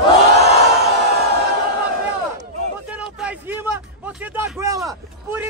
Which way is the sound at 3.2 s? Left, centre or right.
Centre.